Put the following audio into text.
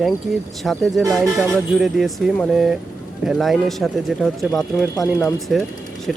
ট্যাঙ্কির সাথে যে লাইনটা আমরা জুড়ে দিয়েছি, মানে লাইনের সাথে যেটা হচ্ছে বাথরুমের পানি নামছে, সেটা।